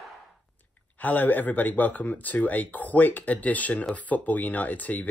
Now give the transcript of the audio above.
Hello everybody, welcome to a quick edition of Football United TV.